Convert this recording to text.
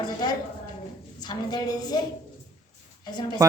সামনে দাঁড়িয়ে দিয়েছে একজন।